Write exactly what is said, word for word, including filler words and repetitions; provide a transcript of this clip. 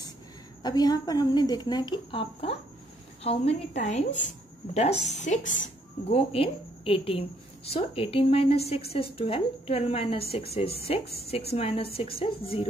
अब यहाँ पर हमने देखना है कि आपका how many times does six go in eighteen. So eighteen minus six is twelve, twelve minus six is six, six minus six is zero.